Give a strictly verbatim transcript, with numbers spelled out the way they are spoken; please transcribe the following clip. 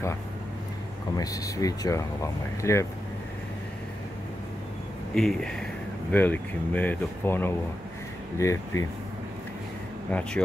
Kome se sviđa, ovamo je hljeb. I veliki medo ponovo, lijepi. Znači,